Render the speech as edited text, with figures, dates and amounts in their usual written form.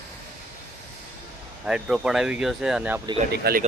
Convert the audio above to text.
Hydro પણ આવી ગયો છે અને આપણી ગાડી ખાલી.